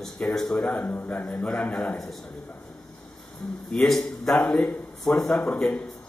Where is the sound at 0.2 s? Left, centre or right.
Centre.